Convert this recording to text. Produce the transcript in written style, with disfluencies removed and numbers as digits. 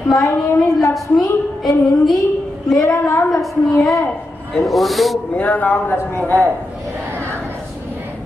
My name is Lakshmi. In Hindi, मेरा नाम लक्ष्मी है। In Urdu, मेरा नाम लक्ष्मी है।